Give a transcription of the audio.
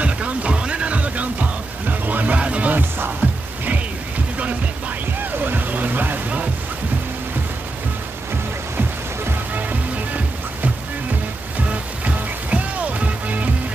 Another comes on and another comes on. Another one rides the bus. Hey, he's gonna sit by you. Another one rides the bus.